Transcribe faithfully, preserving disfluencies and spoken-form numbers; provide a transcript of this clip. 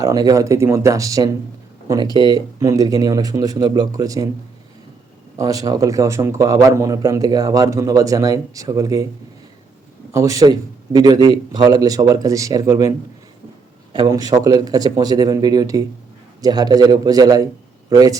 আর অনেকে হয়তো ইতিমধ্যে আসছেন, অনেকে মন্দিরকে নিয়ে অনেক সুন্দর সুন্দর ব্লগ করেছেন। সকলকে অসংখ্য আবার মনের প্রাণ থেকে আবার ধন্যবাদ জানাই সকলকে। অবশ্যই ভিডিওটি ভালো লাগলে সবার কাছে শেয়ার করবেন এবং সকলের কাছে পৌঁছে দেবেন ভিডিওটি, যে হাটহাজারী উপজেলায় রয়েছে।